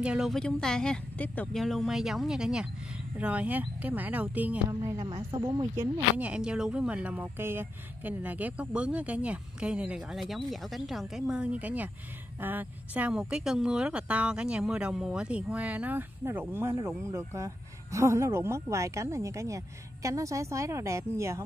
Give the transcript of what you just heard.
Giao lưu với chúng ta ha, tiếp tục giao lưu mai giống nha cả nhà. Rồi ha, cái mã đầu tiên ngày hôm nay là mã số 49 nha cả nhà. Em giao lưu với mình là một cây, cây này là ghép gốc bứng á cả nhà. Cây này là gọi là giống giảo cánh tròn cái mơ nha cả nhà. Sau một cái cơn mưa rất là to cả nhà, mưa đầu mùa thì hoa nó rụng được, nó rụng mất vài cánh rồi nha cả nhà. Cánh nó xoáy xoáy rất là đẹp, nhưng giờ không.